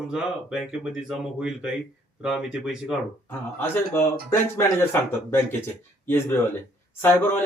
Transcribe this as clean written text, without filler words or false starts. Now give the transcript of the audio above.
समजा बँकेमध्ये जमा होईल काही तर आम्ही ते पैसे काढू. हा, असे ब्रँच मॅनेजर सांगतात बँकेचे, SBI वाले, सायबरवाले.